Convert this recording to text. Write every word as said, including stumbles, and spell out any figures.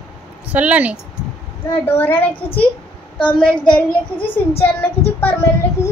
ସରିଲାନି? ନା, ଡୋରା ଲେଖିଛି, Tom and Jerry ଲେଖିଛି, ସିନଚାନ ଲେଖିଛି, ପରମେନ୍ ଲେଖିଛି।